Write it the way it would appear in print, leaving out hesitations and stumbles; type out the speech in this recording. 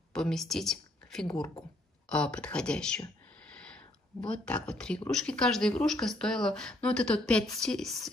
поместить фигурку подходящую. Вот так вот, три игрушки. Каждая игрушка стоила, ну вот это вот 5